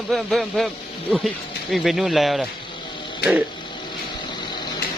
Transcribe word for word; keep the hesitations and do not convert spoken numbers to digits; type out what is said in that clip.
เพิ่มเพิ่มเพิ่มอุ้ยวิ่งไปนู่นแล้วนะ